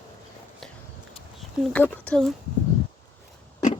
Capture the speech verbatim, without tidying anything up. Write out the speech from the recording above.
Şimdi kapatalım.